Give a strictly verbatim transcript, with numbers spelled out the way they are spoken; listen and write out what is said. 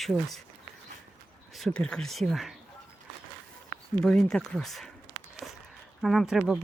Получилось супер красиво. Бо він так рос. А нам треба.